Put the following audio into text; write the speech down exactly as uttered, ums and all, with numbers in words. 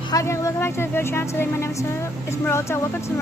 Hi guys, welcome back to the video channel. Today my name is Meralta. Welcome to